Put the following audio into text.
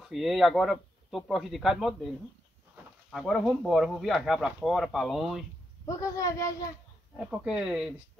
Confiei, agora tô prejudicado de modo dele, viu? Agora eu vou embora, vou viajar pra fora, pra longe. Por que você vai viajar? É porque eles.